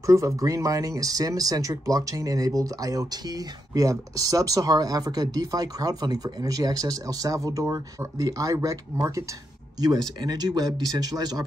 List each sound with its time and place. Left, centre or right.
0.0 s speech: right
9.8 s speech: right